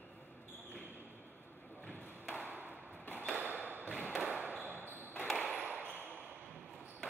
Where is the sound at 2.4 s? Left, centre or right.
Right.